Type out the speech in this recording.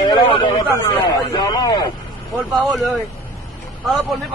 Por favor, bebé. Hazlo por mí.